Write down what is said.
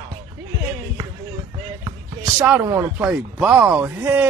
Shawty wanna play ball. Hell.